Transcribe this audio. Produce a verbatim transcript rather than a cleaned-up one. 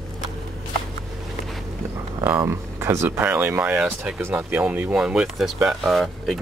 Um, because apparently my Aztek is not the only one with this uh,